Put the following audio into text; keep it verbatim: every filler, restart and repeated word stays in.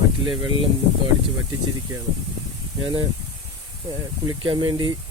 ആറ്റിലെ വെള്ളം മൊത്തം അടിച്ച് വറ്റിച്ചിരിക്കുകയാണ്. ഞാൻ കുളിക്കാൻ വേണ്ടി.